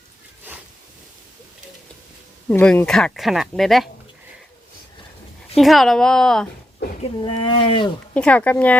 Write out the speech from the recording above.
เบิ่งคักขนาดเลยเด้ กินข้าวแล้วบ่ กินแล้ว กินข้าวกับหยั